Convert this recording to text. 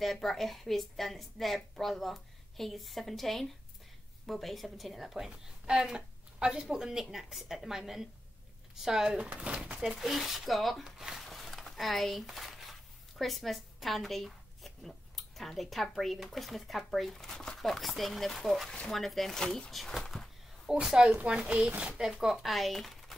Who is then their brother. He's 17. Will be 17 at that point. I've just bought them knickknacks at the moment. So they've each got a Christmas candy, not candy, Cadbury, even Christmas Cadbury box thing. They've got one of them each. Also, one each, they've got a